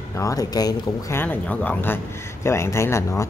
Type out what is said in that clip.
Đó thì cây nó cũng khá là nhỏ gọn thôi. Các bạn thấy là nó.